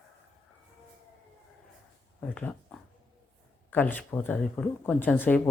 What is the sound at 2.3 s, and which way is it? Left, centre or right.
Speech, centre.